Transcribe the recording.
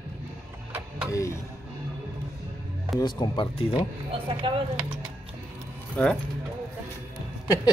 Ey. ¿Es compartido? O sea, acaba de... ¿Eh?